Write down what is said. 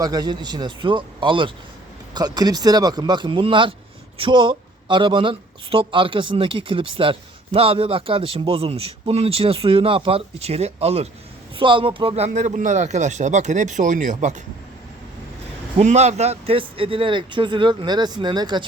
Bagajın içine su alır. Klipslere bakın. Bakın bunlar çoğu arabanın stop arkasındaki klipsler. Ne yapıyor? Bak kardeşim, bozulmuş. Bunun içine suyu ne yapar? İçeri alır. Su alma problemleri bunlar arkadaşlar. Bakın hepsi oynuyor. Bak. Bunlar da test edilerek çözülür. Neresinde ne kaçak.